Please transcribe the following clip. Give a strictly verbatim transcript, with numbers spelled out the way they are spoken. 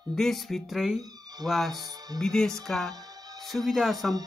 देशभित्रै वा विदेशका सुविधा।